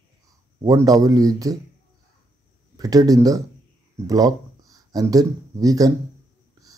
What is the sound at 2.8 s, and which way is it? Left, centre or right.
Speech, centre.